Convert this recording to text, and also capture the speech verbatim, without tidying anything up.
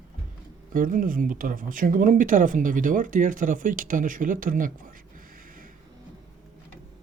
Gördünüz mü bu tarafa? Çünkü bunun bir tarafında vida var. Diğer tarafı iki tane şöyle tırnak var.